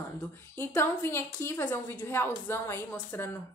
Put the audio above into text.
Então, vim aqui fazer um vídeo realzão aí, mostrando.